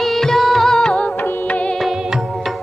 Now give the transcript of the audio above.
વિલોકીએ.